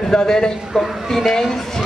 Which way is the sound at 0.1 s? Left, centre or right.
Left.